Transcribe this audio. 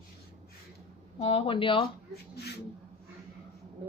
อ๋อ คนเดียว